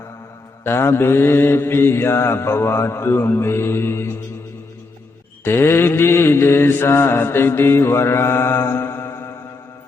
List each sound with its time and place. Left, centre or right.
0.6 s mantra: left
5.5 s mantra: left